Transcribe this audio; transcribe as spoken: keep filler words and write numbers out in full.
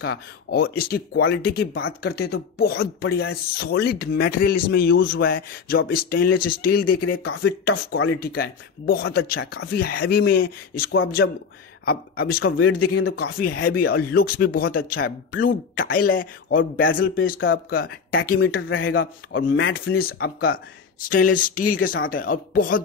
का। और इसकी क्वालिटी की बात करते हैं तो बहुत बढ़िया है, सॉलिड मटेरियल इसमें यूज़ हुआ है। जो आप स्टेनलेस स्टील देख रहे हैं काफ़ी टफ क्वालिटी का है, बहुत अच्छा है, काफ़ी हैवी में है। इसको आप जब अब अब इसका वेट देखेंगे तो काफ़ी हैवी है और लुक्स भी बहुत अच्छा है। ब्लू डायल है और बेजल पे इसका आपका टैकीमीटर रहेगा और मैट फिनिश आपका स्टेनलेस स्टील के साथ है और बहुत।